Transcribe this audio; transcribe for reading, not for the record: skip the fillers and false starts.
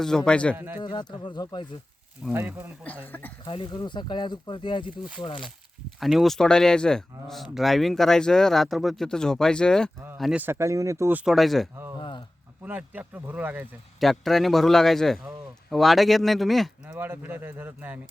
झोपायचं. तिथं रात्रभर झोपायचं. खाली करून पुन्हा. खाली करून सकाळी अजून परत यायची तू ऊस तोडायला. आणि ऊस तोडायला यायचं, ड्रायव्हिंग करायचं, रात्रभर तिथं झोपायचं आणि सकाळी येऊन इथं ऊस तोडायचं. हो. हा. पुन्हा ट्रॅक्टर भरू लागायचं. ट्रॅक्टराने भरू लागायचं. हो. वाडं घेत नाही तुम्ही? नाही, वाडा फिडा धरत नाही आम्ही.